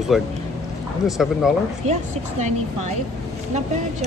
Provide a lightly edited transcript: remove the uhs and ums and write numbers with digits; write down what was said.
It's like, is it $7? Yeah, $6.95. Not bad.